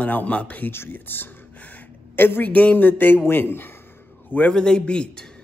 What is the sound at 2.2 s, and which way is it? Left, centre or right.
Speech, left.